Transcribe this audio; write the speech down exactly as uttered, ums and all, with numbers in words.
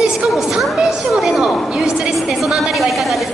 しかもさん連勝での優出ですね。そのあたりはいかがですか。